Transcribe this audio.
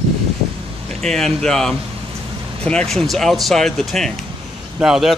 And connections outside the tank. Now